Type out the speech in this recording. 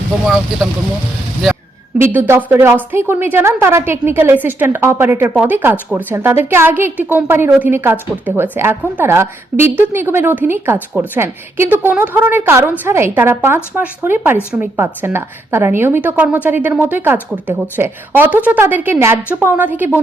Bomo ang kitam kormo je. বিদ্যুৎ দফতরের অস্থায়ী কর্মী জানান, তারা technical assistant operator পদে কাজ করছেন। তাদেরকে আগে একটি কোম্পানির অধীনে কাজ করতে হয়েছে, এখন তারা বিদ্যুৎ নিগমের অধীনে কাজ করছেন। কিন্তু কোনো ধরনের কারণ ছাড়াই তারা 5 মাস ধরে পারিশ্রমিক পাচ্ছেন না। তারা নিয়মিত কর্মচারীদের মতোই কাজ করতে হচ্ছে, অথচ তাদেরকে ন্যায্য পাওনা থেকে।